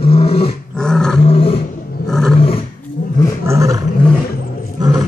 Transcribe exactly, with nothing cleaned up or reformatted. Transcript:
(no speech)